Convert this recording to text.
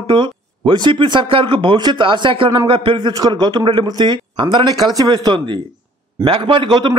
YCP సర్కారుకు భవిష్యత్ ఆశాకిరణంగా పేరు తెచ్చుకున్న గౌతమ్ రెడ్డి మృతి అందరినీ కలిసివేస్తోంది. మేకపాటి గౌతమ్.